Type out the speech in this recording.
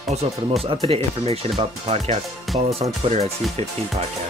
Also, for the most up-to-date information about the podcast, follow us on Twitter at C15 Podcast.